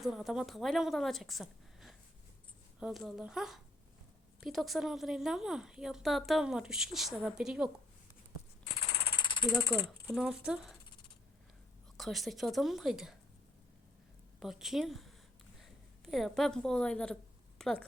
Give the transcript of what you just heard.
Adama tavayla mı dalacaksın? Allah Allah. Hah. Bir 90 aldın eline ama yanında adam var. Üç kişiler, haberi yok. Bir dakika. Bu ne yaptı? Karşıdaki adam mıydı? Bakayım. Beyler, ben bu olayları bırak.